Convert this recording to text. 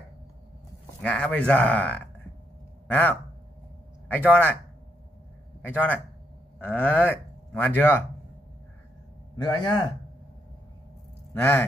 Ngã bây giờ. Nào. Anh cho này. Anh cho này. Đấy, ngoan chưa? Nữa nhá. Này.